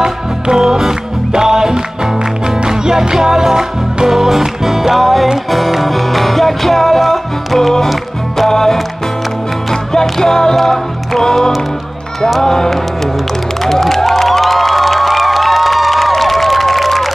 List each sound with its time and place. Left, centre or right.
0.0 s music: centre